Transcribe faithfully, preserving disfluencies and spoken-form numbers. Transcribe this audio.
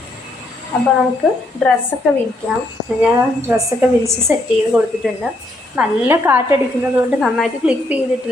അപ്പോൾ നമുക്ക് ഡ്രസ്സൊക്കെ വിരിക്കാം. ഞാൻ ഡ്രസ്സൊക്കെ വിരിച്ച് സെറ്റ് ചെയ്ത് കൊടുത്തിട്ടുണ്ട്. നല്ല കാറ്റടിക്കുന്നത് കൊണ്ട് നന്നായിട്ട് ക്ലിപ്പ് ചെയ്തിട്ടില്ല.